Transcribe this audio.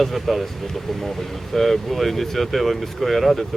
Зверталися за допомогою. Це була ініціатива міської ради. Це